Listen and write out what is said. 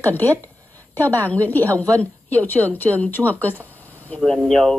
Cần thiết. Theo bà Nguyễn Thị Hồng Vân, hiệu trưởng trường Trung học cơ sở. Em vô.